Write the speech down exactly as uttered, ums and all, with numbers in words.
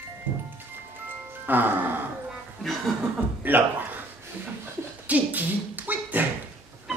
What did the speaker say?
Un lapin. Kiki, oui.